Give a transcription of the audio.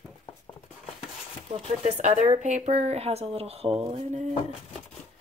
We'll put this other paper, it has a little hole in it.